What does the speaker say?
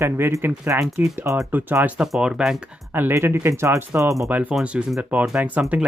And where you can crank it to charge the power bank, and later you can charge the mobile phones using that power bank, something like.